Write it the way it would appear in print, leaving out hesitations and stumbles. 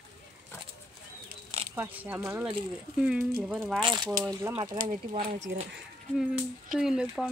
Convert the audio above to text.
மணல் அடிக்குது. இங்கே பாரு, வாழை இதெல்லாம் மட்டெல்லாம் வெட்டி போகிற வச்சுக்கிறேன். தூக்கின்னு போய்.